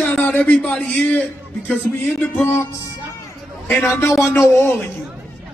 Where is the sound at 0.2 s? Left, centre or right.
Left.